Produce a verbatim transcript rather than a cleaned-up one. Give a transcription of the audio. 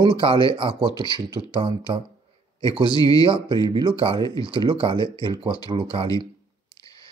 Monolocale a quattrocentottanta e così via per il bilocale, il trilocale e il quattro locali.